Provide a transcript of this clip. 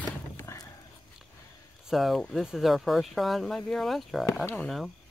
So this is our first try, and it might be our last try. I don't know.